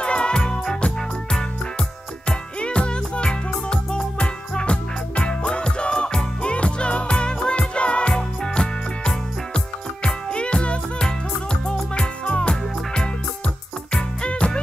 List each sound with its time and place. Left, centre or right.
0.0 s music: left
2.2 s music: left